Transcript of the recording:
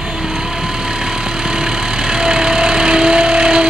(no speech)